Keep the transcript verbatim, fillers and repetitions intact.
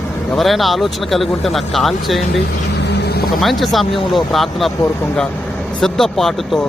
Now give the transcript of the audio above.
ఎవరైనా ఆలోచన కలిగి ఉంటే నాకు కాల్ చేయండి. ఒక మంచి సమయంలో ప్రార్థనాపూర్వకంగా సిద్ధపాటుతో.